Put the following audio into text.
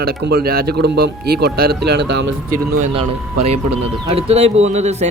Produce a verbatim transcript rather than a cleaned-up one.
നടക്കുമ്പോൾ രാജകുടുംബം ഈ കൊട്ടാരത്തിലാണ് താമസിച്ചിരുന്നു എന്നാണ് പറയപ്പെടുന്നത്. അടുത്തതായി പോകുന്നത്.